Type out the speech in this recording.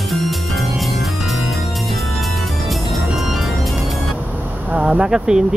Magazine ท